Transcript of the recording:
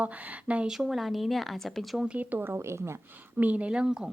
ในช่วงเวลานี้เนี่ยอาจจะเป็นช่วงที่ตัวเราเองเนี่ยมีในเรื่องของ